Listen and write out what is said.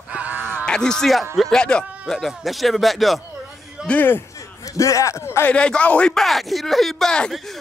After he see right there, right there. That Chevy back there. Then, hey, there you go. Oh, he back. He back.